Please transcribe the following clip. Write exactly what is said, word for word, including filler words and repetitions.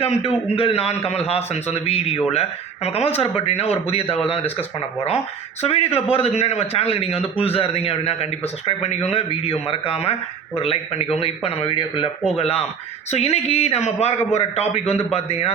Welcome to உங்கள் நான் Kamal Haasan. So அந்த வீடியோவில் நம்ம கமல் சார் பற்றின ஒரு புதிய தகவல் தான் டிஸ்கஸ் பண்ண போகிறோம். ஸோ வீடியோக்குள்ள போகிறதுக்கு முன்னாடி நம்ம சேனலுக்கு நீங்கள் வந்து புதுசாக இருந்தீங்க அப்படின்னா கண்டிப்பாக சப்ஸ்கிரைப் பண்ணிக்கோங்க. வீடியோ மறக்காமல் ஒரு லைக் பண்ணிக்கோங்க. இப்போ நம்ம வீடியோக்குள்ளே போகலாம். ஸோ இன்னைக்கு நம்ம பார்க்க போகிற டாபிக் வந்து பார்த்தீங்கன்னா.